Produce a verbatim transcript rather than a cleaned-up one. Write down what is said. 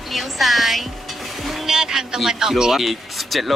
เลี้ยวซ้าย มุ่งหน้าทางตะวันออก อีกกิโลอีก สิบเจ็ดโล